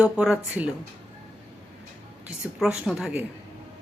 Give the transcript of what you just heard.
অপরাধ ছিল? কিছু প্রশ্ন থাকে।